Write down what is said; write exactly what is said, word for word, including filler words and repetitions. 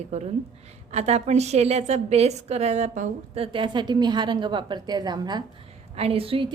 करून आता आपण शेल्याचा बेस करायला पाहू. तर त्यासाठी मी हा रंग वापरते आहे जांभळा आणि सुई.